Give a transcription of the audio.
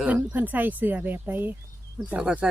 เพิ่นใส่เสื้อแบบใดคุณตา แล้วก็ใส่